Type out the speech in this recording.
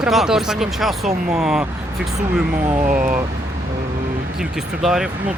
Так, останнім часом фіксуємо кількість ударів. Ну,